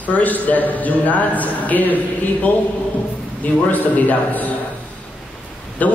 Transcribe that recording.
First, that do not give people the worst of the doubts. The